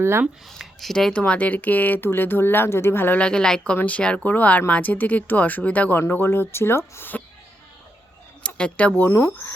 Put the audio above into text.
করলাম সেটাই তোমাদেরকে তুলে ধরলাম। যদি ভালো লাগে like comment share করো। আর মাঝের দিকে একটু অসুবিধা গণ্ডগোল হচ্ছিল, একটা বনু।